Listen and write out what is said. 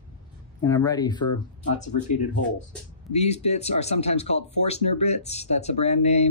And I'm ready for lots of repeated holes. These bits are sometimes called Forstner bits. That's a brand name.